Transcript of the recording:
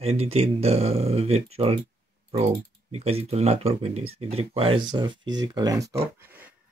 Edited the virtual probe because it will not work with this. It requires a physical endstop.